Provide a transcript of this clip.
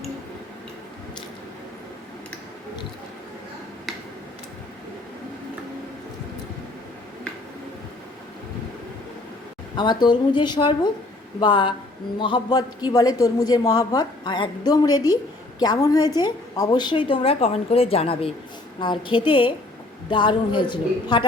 আমার তরমুজের শরবত বা মহাব্বত কি বলে, তরমুজের মহাব্বত একদম রেডি। কেমন হয়েছে অবশ্যই তোমরা কমেন্ট করে জানাবে। আর খেতে দারুণ হয়েছিল, ফাটা।